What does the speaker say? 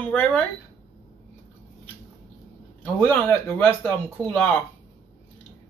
Ray Ray. And we're going to let the rest of them cool off.